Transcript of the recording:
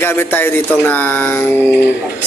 Gamit tayo dito ng